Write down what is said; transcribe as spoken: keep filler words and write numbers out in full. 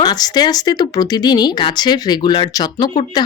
আস্তে আস্তে তো প্রতিদিনই গাছের রেগুলার যত্ন করতে।